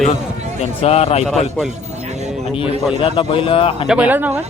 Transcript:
त्यांचा रायफल आणि बैलातला बैल. त्या बैलाचं नाव काय?